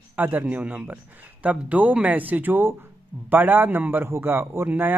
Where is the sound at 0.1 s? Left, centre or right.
Right.